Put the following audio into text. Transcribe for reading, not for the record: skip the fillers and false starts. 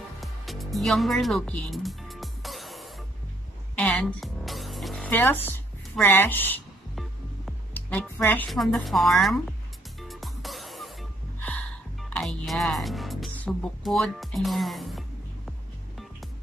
Younger looking. And it feels fresh. Like fresh from the farm. Ayan. So, bukod. Ayan.